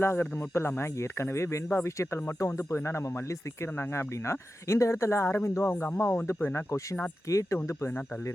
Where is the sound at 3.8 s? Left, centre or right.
Left.